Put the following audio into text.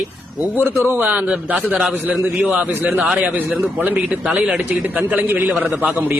ஒவ்வொருத்தரும் அந்த தாசில்தார் ஆபீஸ்ல இருந்து, விஓ ஆபீஸ்ல இருந்து, ஆர்ஐ ஆபீஸ்ல இருந்து புலம்பிக்கிட்டு தலையில அடிச்சுக்கிட்டு கண் கலங்கி வெளியில வர்றதை பார்க்க முடியும்.